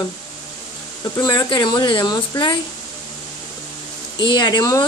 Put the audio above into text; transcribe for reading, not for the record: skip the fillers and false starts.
Lo primero que haremos, le damos play y haremos.